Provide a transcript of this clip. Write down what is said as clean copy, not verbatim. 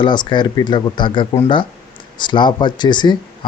Square ఫీట్లకు తగ్గకుండా slab వచ్చేసి.